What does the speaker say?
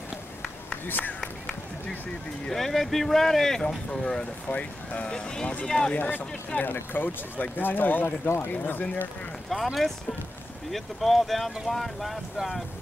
Did you see the David, be ready. Film for the fight? Alonzo Mourning or something? And then the coach is like this tall. He's like a dog. He was in there. Thomas, you hit the ball down the line last time.